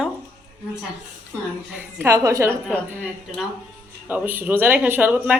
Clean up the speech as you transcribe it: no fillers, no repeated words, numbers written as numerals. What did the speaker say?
আচ্ছা, আমি খাচ্ছি। খাও খাও, শরবত খাও। তুমি একটু নাও। অবশ্যই রোজা রেখে শরবত না।